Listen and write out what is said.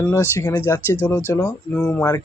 সেখানে যাচ্ছি। চলো চলো নিউ মার্কেট।